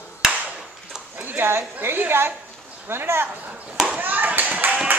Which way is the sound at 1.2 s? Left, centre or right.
Right.